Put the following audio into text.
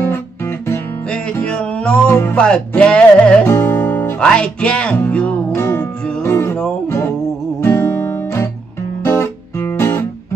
Did you know but that I can't use you no more.